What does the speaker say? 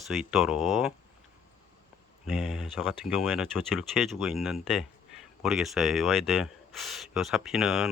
수 있도록, 네, 저 같은 경우에는 조치를 취해주고 있는데 모르겠어요. 이 아이들, 요 사피는.